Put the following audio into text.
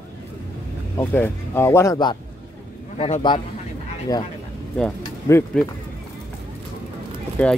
Okay. 100 baht. 100 baht. Yeah. Yeah. Brief, brief. Okay.